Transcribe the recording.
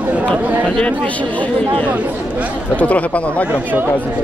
A lepiej się żyje. Ja to trochę pana nagram przy okazji.